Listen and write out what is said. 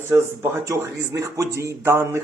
З багатьох різних подій, даних.